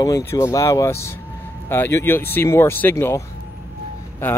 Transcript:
Going to allow us, you'll see more signal.